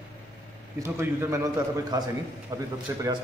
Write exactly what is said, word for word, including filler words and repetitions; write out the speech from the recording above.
इसमें कोई user manual तो ऐसा कोई खास है नहीं, अभी सबसे प्रयास।